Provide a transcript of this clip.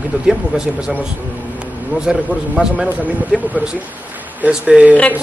Poquito tiempo, casi empezamos, no sé, recuerdo, más o menos al mismo tiempo, pero sí.